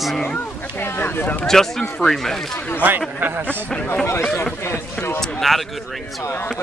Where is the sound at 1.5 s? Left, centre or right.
Centre.